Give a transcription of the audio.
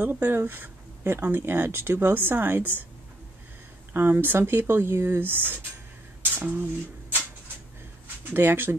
Little bit of it on the edge. Do both sides. Some people use, they actually